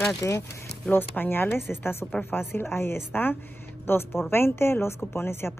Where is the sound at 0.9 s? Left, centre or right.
Left.